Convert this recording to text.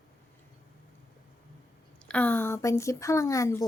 เป็นคลิปพลังงานบ